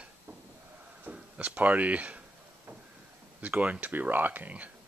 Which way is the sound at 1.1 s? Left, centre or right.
Right.